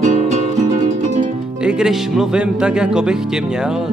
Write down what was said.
I když mluvím tak, jako bych ti měl.